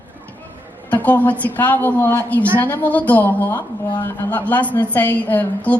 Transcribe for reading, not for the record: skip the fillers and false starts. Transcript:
Такого цікавого і вже не молодого, бо власне цей клуб.